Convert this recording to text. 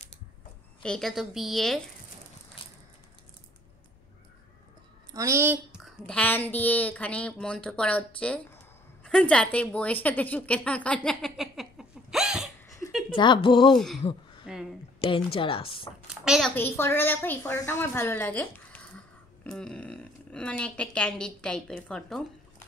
এইটা তো বিয়ের, অনেক ধ্যান দিয়ে এখানে মন্ত্র পড়া হচ্ছে যাতে বউয়ের সাথে সুখে থাকা যায়। যা বউ ডেঞ্জারাস। এই দেখো, এই ফটোটা দেখো, এই ফটোটা আমার ভালো লাগে, মানে একটা ক্যান্ডিড টাইপের ফটো।